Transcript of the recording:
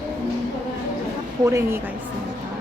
호랭이가 있습니다.